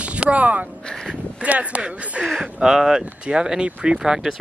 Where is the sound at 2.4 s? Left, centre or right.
Centre.